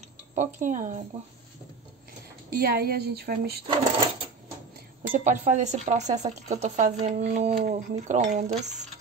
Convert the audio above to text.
Pouquinho água. E aí a gente vai misturar. Você pode fazer esse processo aqui que eu tô fazendo no micro-ondas.